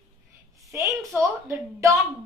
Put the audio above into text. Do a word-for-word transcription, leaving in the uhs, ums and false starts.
Saying so, the dog